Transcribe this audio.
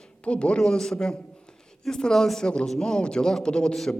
поборювали себе і старалися в розмовах, в ділах подобатися.